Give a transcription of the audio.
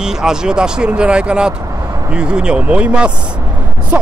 い味を出しているんじゃないかなというふうに思います。さあ、